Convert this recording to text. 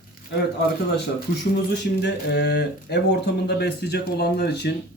Evet arkadaşlar, kuşumuzu şimdi ev ortamında besleyecek olanlar için